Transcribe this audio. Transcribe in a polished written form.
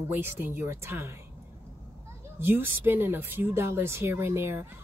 Wasting your time. You spending a few dollars here and there.